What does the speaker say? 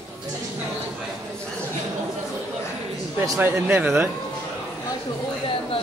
Best late than never, though.